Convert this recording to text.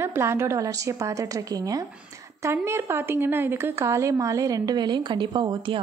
பிளான்ட்டோட வளர்ச்சியை பார்த்துட்ருக்கீங்க. தண்ணீர் பார்த்தீங்கன்னா இதுக்கு காலை மாலை ரெண்டு வேளையும் கண்டிப்பாக ஊற்றி.